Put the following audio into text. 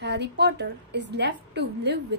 Harry Potter is left to live with